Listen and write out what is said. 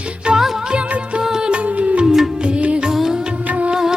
వాక్యంతో నింపేగా.